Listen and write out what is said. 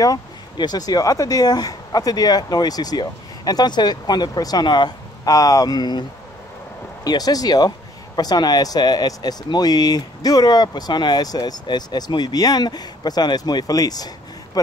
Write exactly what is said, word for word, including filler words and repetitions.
Ejercicio otro día, otro día no ejercicio. Entonces, cuando persona um, ejercicio, persona es, es, es muy duro, persona es, es, es, es muy bien, persona es muy feliz.